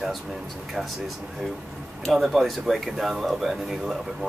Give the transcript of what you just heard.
Jasmines and Cassies and who, you know, their bodies are breaking down a little bit and they need a little bit more.